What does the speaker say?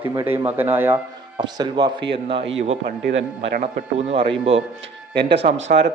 ഫാത്തിമയുടെയും മകനായ അഫ്സൽ വാഫി എന്ന ഈ യുവ പണ്ഡിതൻ മരണപ്പെട്ടു എന്ന് പറയുമ്പോൾ എന്റെ സംസാരത്തിൽ.